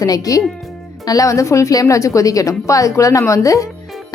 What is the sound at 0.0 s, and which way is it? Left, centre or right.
A woman's voice, left.